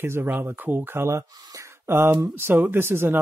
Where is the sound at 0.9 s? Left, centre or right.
Right.